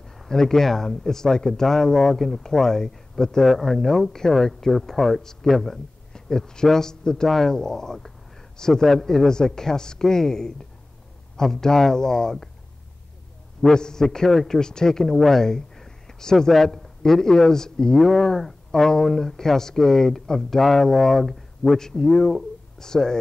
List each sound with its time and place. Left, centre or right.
0.0 s speech: centre
13.7 s speech: centre
14.6 s speech: centre